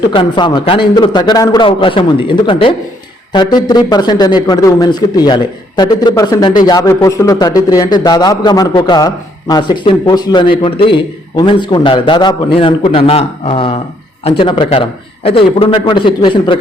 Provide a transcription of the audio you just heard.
Confirm. కానీ ఇందులో తగ్గడానికి కూడా అవకాశం ఉంది. ఎందుకంటే 33% అనేటువంటిది ఉమెన్స్కి తీయాలి. 33% అంటే 50 పోస్టుల్లో 33 అంటే దాదాపుగా మనకు ఒక 16 పోస్టులు అనేటువంటిది ఉమెన్స్కి ఉండాలి దాదాపు, నేను అనుకుంటున్నా నా అంచనా ప్రకారం. అయితే ఇప్పుడున్నటువంటి సిచ్యువేషన్ ప్రకారం.